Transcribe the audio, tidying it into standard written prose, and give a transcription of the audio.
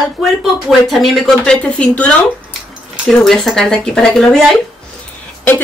Al cuerpo, pues también me compré este cinturón, que lo voy a sacar de aquí para que lo veáis. Este